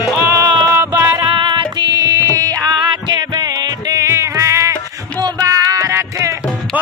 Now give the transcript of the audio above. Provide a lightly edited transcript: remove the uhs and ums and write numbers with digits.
ओ बाराती आके बैठे हैं, मुबारक।